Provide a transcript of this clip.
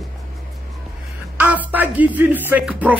After giving fake prophecy.